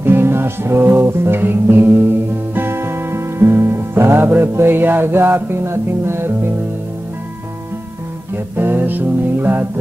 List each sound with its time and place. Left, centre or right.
0.0 s music: right
8.5 s music: right